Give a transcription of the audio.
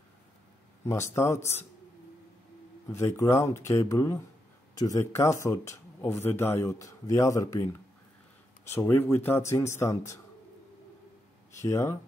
Must touch the ground cable to the cathode of the diode, the other pin. So if we touch instant here,